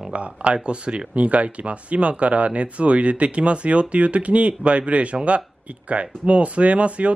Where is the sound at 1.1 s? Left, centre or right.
Right.